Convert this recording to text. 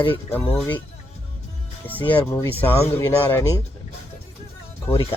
నా movie SCR movie song వినాలని కోరిక.